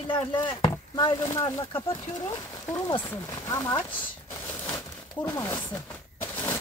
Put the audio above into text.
Naylonlarla kapatıyorum. Kurumasın. Amaç kurumaması.